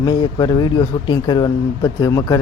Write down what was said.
મેં એકવાર video shooting કર્યો અને બધું.